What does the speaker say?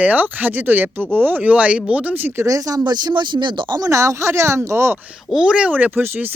가지도 예쁘고 요 아이 모듬 심기로 해서 한번 심으시면 너무나 화려한 거 오래오래 볼 수 있을.